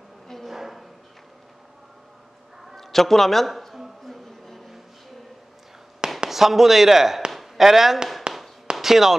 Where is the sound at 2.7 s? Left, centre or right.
Centre.